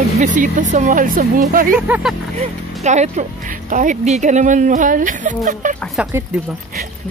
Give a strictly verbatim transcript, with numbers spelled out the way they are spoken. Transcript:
Nagbisita sa mahal sa buhay. Kahit kahit di ka naman mahal. Oh, ah, sakit, di ba?